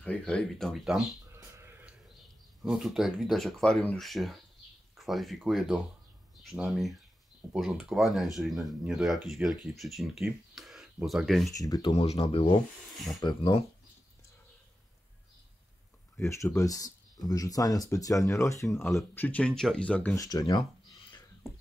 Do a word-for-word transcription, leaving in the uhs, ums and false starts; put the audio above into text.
Hej, hej, witam, witam. No tutaj jak widać akwarium już się kwalifikuje do przynajmniej uporządkowania, jeżeli nie do jakiejś wielkiej przycinki, bo zagęścić by to można było na pewno. Jeszcze bez wyrzucania specjalnie roślin, ale przycięcia i zagęszczenia.